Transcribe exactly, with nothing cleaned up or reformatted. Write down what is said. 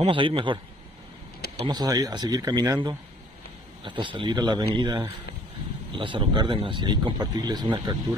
Vamos a ir mejor. Vamos a ir, a seguir caminando hasta salir a la avenida Lázaro Cárdenas y ahí compartirles una captura.